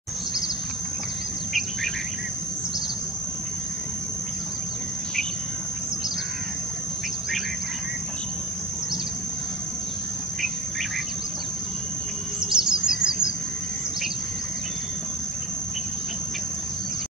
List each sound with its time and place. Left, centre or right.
12.4 s bird: right